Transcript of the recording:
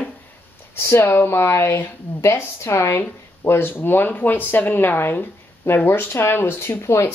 So my best time was 1.79. My worst time was 2.